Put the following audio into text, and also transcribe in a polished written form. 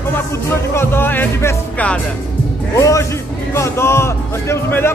Como a cultura de Codó é diversificada. Hoje, em Codó, nós temos o melhor